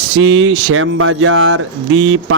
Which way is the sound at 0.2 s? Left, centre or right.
Right.